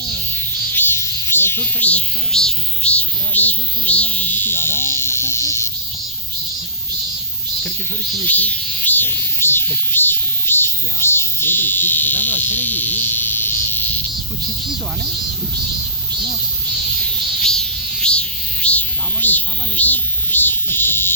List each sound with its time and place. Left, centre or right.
0.7 s insect: left
2.3 s speech: centre; by 5.7 s left
8.2 s insect: left
17.4 s a sound: centre; by 21.1 s left